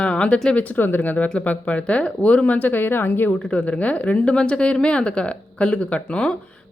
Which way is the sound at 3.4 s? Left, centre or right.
Centre.